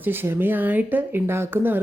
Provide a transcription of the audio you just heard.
ക്ഷമയായിട്ട് ഉണ്ടാക്കുന്നവർ.